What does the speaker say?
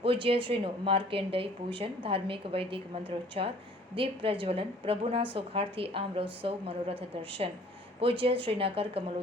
પૂજ્યશ્રીનું માર્કેન્ડેય પૂજન, ધાર્મિક વૈદિક મંત્રોચ્ચાર, દીપ પ્રજ્વલન, પ્રભુના સુખાર્થી આમ્રોત્સવ મનોરથ દર્શન, પૂજ્ય શ્રીના કરકમલો.